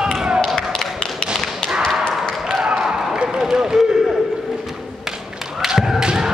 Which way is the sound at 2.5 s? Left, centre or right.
Centre.